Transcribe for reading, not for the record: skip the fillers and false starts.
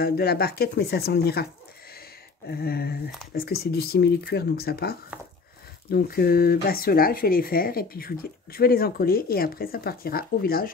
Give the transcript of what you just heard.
De la barquette, mais ça s'en ira. Parce que c'est du simili-cuir, donc ça part. Donc, ceux-là, je vais les faire et puis je vous dis, je vais les encoller et après, ça partira au village.